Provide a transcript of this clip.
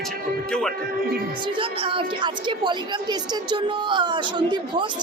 মিছিল করবে, কেউ আটকাতে পারবে না। সৃজন, আজকে পলিগ্রাম টেস্টের জন্য সন্দীপ ঘোষ।